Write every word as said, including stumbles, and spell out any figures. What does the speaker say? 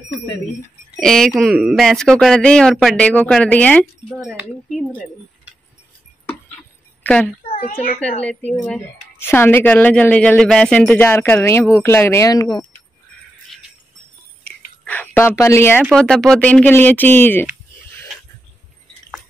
एक भैंस को कर दी और पड्डे को कर दिया है। दो रह रही, तीन रह रही। कर तो चलो कर लेती हूँ मैं। सांदे कर ले जल्दी जल्दी, भैंस इंतजार कर रही है, भूख लग रही है उनको। पापा लिया है पोता पोती इनके लिए चीज।